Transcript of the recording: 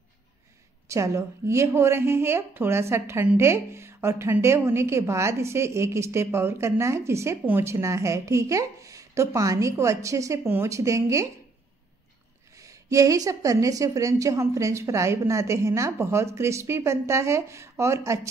चलो ये हो रहे हैं अब थोड़ा सा ठंडे, और ठंडे होने के बाद इसे एक स्टेप और करना है जिसे पोंछना है, ठीक है। तो पानी को अच्छे से पोंछ देंगे। यही सब करने से फ्रेंड्स जो हम फ्रेंच फ्राई बनाते हैं ना, बहुत क्रिस्पी बनता है और अच्छा।